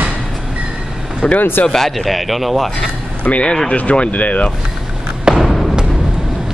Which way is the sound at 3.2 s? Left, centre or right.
Left.